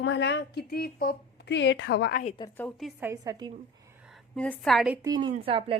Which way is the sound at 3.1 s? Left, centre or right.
Centre.